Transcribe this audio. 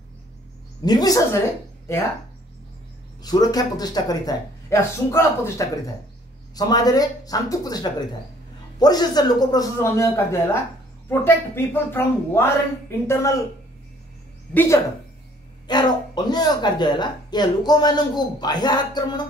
ନିର୍ବିଶେଷରେ ଏହା ସୁରକ୍ଷା ପ୍ରତିଷ୍ଠା କରିଥାଏ, ଏହା ଶୃଙ୍ଖଳା ପ୍ରତିଷ୍ଠା କରିଥାଏ, ସମାଜରେ ଶାନ୍ତି ପ୍ରତିଷ୍ଠା କରିଥାଏ। ପରିଶେଷରେ ଲୋକ ପ୍ରଶାସନ ଅନ୍ୟ କାର୍ଯ୍ୟ ହେଲା protect people from war and internal disorder. ଏହାର ଅନ୍ୟ ଏକ କାର୍ଯ୍ୟ ହେଲା ଏହା ଲୋକମାନଙ୍କୁ ବାହ୍ୟ ଆକ୍ରମଣ।